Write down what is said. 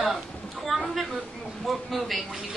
Core movement moving when you